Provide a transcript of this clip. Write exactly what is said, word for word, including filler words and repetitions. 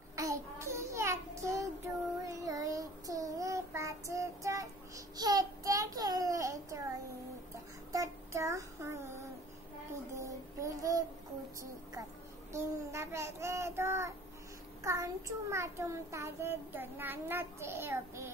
একে একে দুই তিনে পাঁচে ছয়, হেঁটে গেলে চইটা তত হইন পিড়ে পিড়ে কুচি কাট কিন্দা পেলে দয় কাঞ্চু মাচুম তাদের নানাতে।